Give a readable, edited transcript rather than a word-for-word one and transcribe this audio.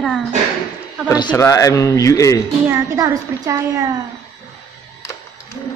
Apalagi, Terserah MUA. Iya, kita harus percaya.